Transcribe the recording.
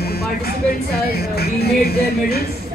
The participants are being made their medals.